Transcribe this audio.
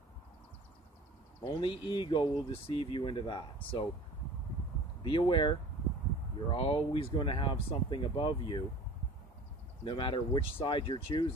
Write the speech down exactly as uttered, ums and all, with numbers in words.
Only ego will deceive you into that. So be aware, you're always going to have something above you, no matter which side you're choosing.